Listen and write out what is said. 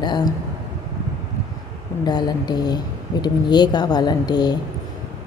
ఉండాలంటే, vitamin A కావాలంటే.